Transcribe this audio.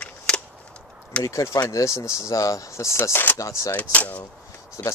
But you could find this, and this is that site, so it's the best.